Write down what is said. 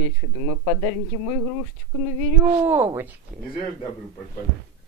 Думаю, подарим ему игрушечку на веревочке. Не зря же добру пропадать.